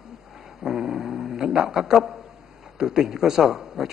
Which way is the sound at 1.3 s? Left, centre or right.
Centre.